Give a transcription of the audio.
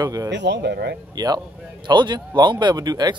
Real good. He's long bed, right? Yep. Told you. Long bed would do excellent.